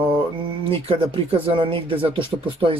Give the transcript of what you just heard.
nikada prikazano nigde zato što postoji.